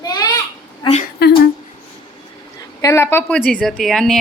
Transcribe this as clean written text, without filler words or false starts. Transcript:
પેલા પપ્પુજી જ હતી અને.